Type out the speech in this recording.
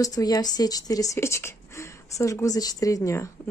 Чувствую, я все 4 свечки сожгу за 4 дня.